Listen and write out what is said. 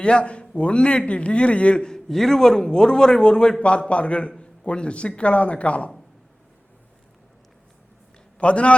180 டிகிரியில் இருவரும் ஒருவரை ஒருவர் பார்ப்பார்கள். கொஞ்சம் சிக்கலான காலம். 16.